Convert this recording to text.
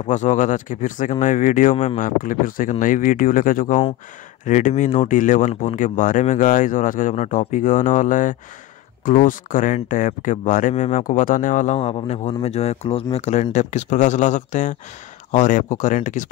आपका स्वागत है आज के फिर से एक नए वीडियो में। मैं आपके लिए फिर से एक नई वीडियो लेकर चुका हूँ Redmi Note 11 phone के बारे में गाइस। और आज का जो अपना टॉपिक होने वाला है close current app के बारे में मैं आपको बताने वाला हूँ। आप अपने फ़ोन में जो है क्लोज में करेंट ऐप किस प्रकार से ला सकते हैं और ऐप को करेंट किस